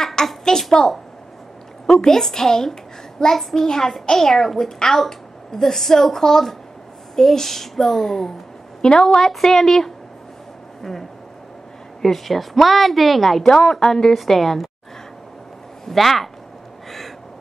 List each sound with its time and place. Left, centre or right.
0.5 s a woman's voice: centre
8.8 s a woman's voice: left
9.4 s a woman's voice: centre
13.5 s a woman's voice: left
14.2 s a woman's voice: centre
15.8 s speech: centre